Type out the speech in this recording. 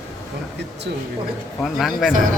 Phone কিচ্ছু phone ভাঙবে না।